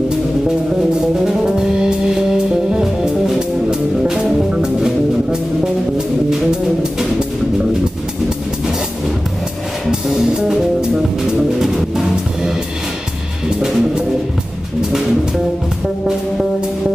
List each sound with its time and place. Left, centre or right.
1.2 s music: centre
6.5 s music: centre
9.8 s music: centre
13.5 s music: centre